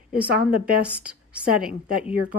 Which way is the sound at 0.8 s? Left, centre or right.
Centre.